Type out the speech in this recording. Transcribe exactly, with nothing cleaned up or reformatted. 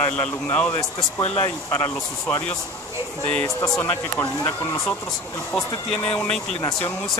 El alumnado de esta escuela y para los usuarios de esta zona que colinda con nosotros. El poste tiene una inclinación muy